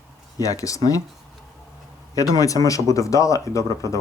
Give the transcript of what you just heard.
Якісний. Я думаю, ця миша буде вдала і добре продаватися.